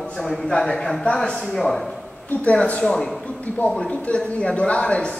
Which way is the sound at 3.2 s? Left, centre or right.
Left.